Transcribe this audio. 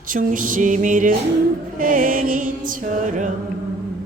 중심 잃은 팽이처럼.